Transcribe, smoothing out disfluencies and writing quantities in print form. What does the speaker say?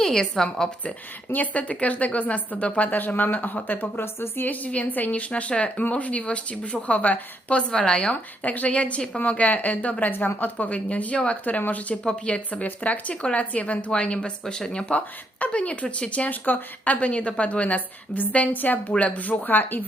Nie jest Wam obcy. Niestety każdego z nas to dopada, że mamy ochotę po prostu zjeść więcej, niż nasze możliwości brzuchowe pozwalają. Także ja dzisiaj pomogę dobrać Wam odpowiednio zioła, które możecie popijać sobie w trakcie kolacji, ewentualnie bezpośrednio po, aby nie czuć się ciężko, aby nie dopadły nas wzdęcia, bóle brzucha i